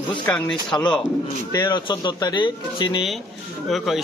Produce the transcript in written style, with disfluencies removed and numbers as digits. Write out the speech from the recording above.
Bwskangni salo 13-14 tarik chini.